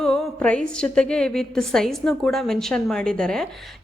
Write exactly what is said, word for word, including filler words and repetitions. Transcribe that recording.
Price ಜೊತೆಗೆ with ಸೈಜ್ನು ಕೂಡ mention ಮಾಡಿದ್ದಾರೆ.